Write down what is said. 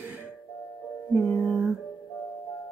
Yeah.